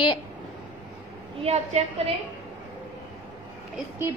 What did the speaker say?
ये आप चेक करें, इसकी।